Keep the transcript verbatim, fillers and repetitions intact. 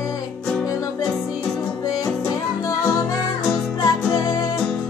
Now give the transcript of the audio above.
Eu não preciso ver fenômenos pra crer.